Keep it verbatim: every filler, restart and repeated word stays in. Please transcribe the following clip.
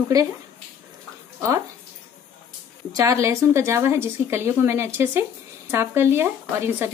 टुकड़े हैं और चार लहसुन का जावा है जिसकी कलियों को मैंने अच्छे से साफ कर लिया है। और इन सभी।